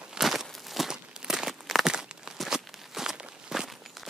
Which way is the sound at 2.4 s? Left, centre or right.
Centre.